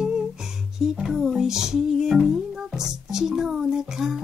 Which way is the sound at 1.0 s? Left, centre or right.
Centre.